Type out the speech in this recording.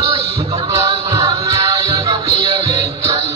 កុំប្លង់ប្លង់ណាយនាំគ្នាលេង។